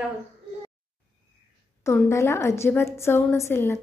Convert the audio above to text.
तोंडाला अजिबात चव नसेल ना.